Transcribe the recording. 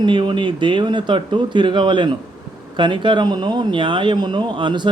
నీవు నీ దేవుని తట్టు తిరగవలెను. కనికరమును న్యాయమును.